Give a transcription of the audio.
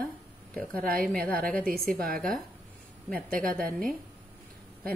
ఒక రాయి మీద అరగదీసి బాగా మెత్తగా దాన్ని.